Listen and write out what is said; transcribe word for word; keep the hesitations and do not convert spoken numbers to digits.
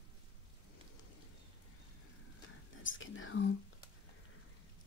This can help.